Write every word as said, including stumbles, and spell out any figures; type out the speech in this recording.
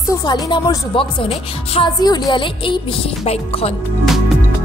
ইউছুফ আলী নামৰ যুৱকজনে সাজি উলিয়ালে এই বিশেষ বাইকখন।